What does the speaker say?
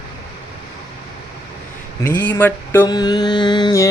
நீ மட்டும்.